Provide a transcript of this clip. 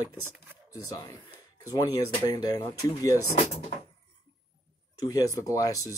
Like this design. Because one, he has the bandana. Two, he has the glasses.